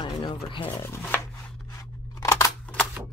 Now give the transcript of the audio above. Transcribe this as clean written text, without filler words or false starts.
Overhead.